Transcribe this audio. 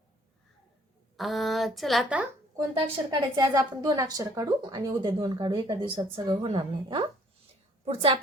चला, आता कोणतं अक्षर काढायचं? आज आपण दोन अक्षर काढू आणि उद्या दोन काढू. एका दिवसात सगळं होणार नाही. हां, पुढचं.